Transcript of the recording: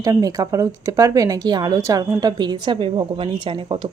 এটা মেকআপ আরও দিতে পারবে নাকি আরও 4 ঘন্টা বেড়ে যাবে, ভগবানই জানে কত।